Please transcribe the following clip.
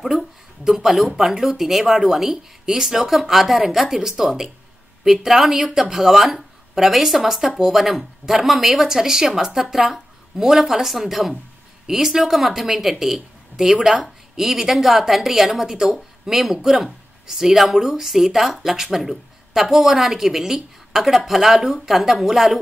దుంపలు, పండ్లు తినేవాడు అని ఈ శ్లోకం ఆధారంగా తెలుస్తోంది. పిత్రానియుక్త భగవాన్ ప్రవేశమస్త పోవనం ధర్మమేవ చరిష్యమస్తత్ర మూలఫలసంధం. ఈ శ్లోకం అర్థమేంటంటే, దేవుడా, ఈ విధంగా తండ్రి అనుమతితో మే ముగ్గురం శ్రీరాముడు, సీత, లక్ష్మణుడు తపోవనానికి వెళ్లి అక్కడ ఫలాలు, కందమూలాలు.